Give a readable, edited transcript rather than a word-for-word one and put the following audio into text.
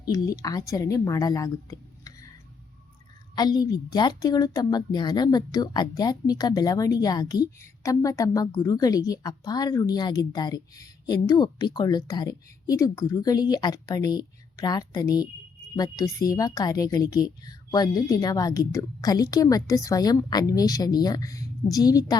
ಇಲ್ಲಿ ಆಚರಣೆ ಮಾಡಲಾಗುತ್ತೆ. ಅಲ್ಲಿ ವಿದ್ಯಾರ್ಥಿಗಳು ತಮ್ಮ ಜ್ಞಾನ ಮತ್ತು ಆಧ್ಯಾತ್ಮಿಕ ಬೆಳವಣಿಗೆಗಾಗಿ ತಮ್ಮ ತಮ್ಮ ಗುರುಗಳಿಗೆ ಅಪಾರ ಋಣಿಯಾಗಿದ್ದಾರೆ ಎಂದು ಒಪ್ಪಿಕೊಳ್ಳುತ್ತಾರೆ. ಇದು ಗುರುಗಳಿಗೆ ಅರ್ಪಣೆ, ಪ್ರಾರ್ಥನೆ ಮತ್ತು ಸೇವಾ ಕಾರ್ಯಗಳಿಗೆ ಒಂದು ದಿನವಾಗಿದ್ದು, ಕಲಿಕೆ ಮತ್ತು ಸ್ವಯಂ ಅನ್ವೇಷಣೆಯ ಜೀವಿತ.